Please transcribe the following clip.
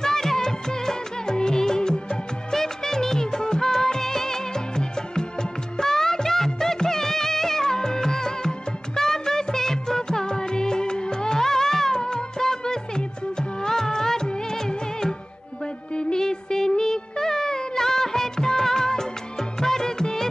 बरस गई कितनी फुहारें, आजा तुझे हम कब से पुकारे, ओ कब से पुकारे। बदली से निकला है चांद।